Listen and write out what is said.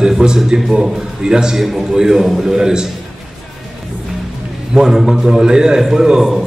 Después el tiempo dirá si hemos podido lograr eso. Bueno, en cuanto a la idea de juego,